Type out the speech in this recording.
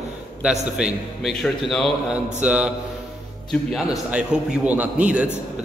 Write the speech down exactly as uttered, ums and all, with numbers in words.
That's the thing. Make sure to know, and uh, to be honest, I hope you will not need it, but